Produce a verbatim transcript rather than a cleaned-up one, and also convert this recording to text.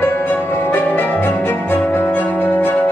(no speech)